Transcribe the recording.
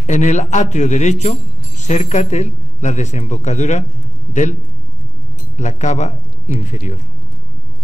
En el atrio derecho, cerca de la desembocadura de la cava inferior.